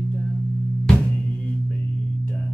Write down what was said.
Down. Lead me down.